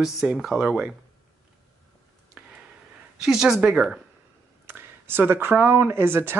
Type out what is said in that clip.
Same colorway. She's just bigger. So the crown is attached.